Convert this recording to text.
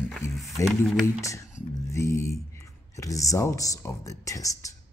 Evaluate the results of the test.